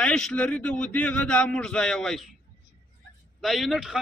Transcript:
گنجایش لري د ودې هغه دا موږ ضایعوی شو. دا یونټ.